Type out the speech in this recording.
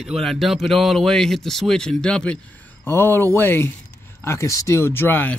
When I dump it all the way, hit the switch and dump it all the way, I can still drive.